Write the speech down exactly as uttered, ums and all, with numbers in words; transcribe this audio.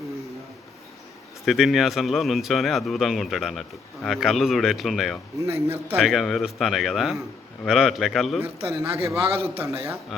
స్థితిన్యాసంలో నుంచోనే అద్భుతంగా ఉంటాడు అన్నట్టు. ఆ కళ్ళు చూడు ఎట్లున్నాయో. ఉన్నాయి, మెత్త. తెగ మెరుస్తానే కదా, మెరవట్లే కళ్ళు? మెత్తానే, నాకే బాగా చూస్తాండయ్యా.